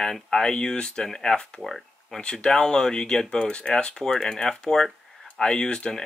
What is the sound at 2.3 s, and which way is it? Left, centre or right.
Speech, centre.